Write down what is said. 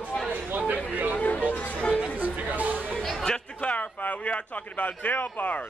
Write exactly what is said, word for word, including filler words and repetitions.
One thing we all Just to clarify, we are talking about jail bars.